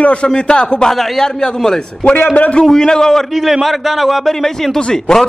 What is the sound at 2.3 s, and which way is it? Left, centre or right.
Speech, left.